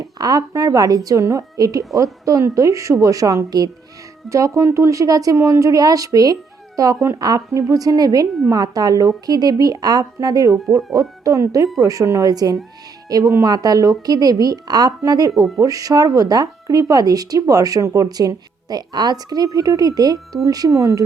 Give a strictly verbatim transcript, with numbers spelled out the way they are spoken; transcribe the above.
আপনার বাড়ির জন্য এটি অত্যন্তই শুভ সংকেত। যখন তুলসী গাছে মঞ্জুরি আসবে তখন আপনি বুঝে নেবেন মাতা লক্ষ্মী দেবী আপনাদের উপর অত্যন্তই প্রসন্ন হয়েছেন এবং মাতা লক্ষ্মী দেবী আপনাদের ওপর সর্বদা কৃপাদৃষ্টি বর্ষণ করছেন। তাই আজকের এই ভিডিওটিতে তুলসী মঞ্জুরি।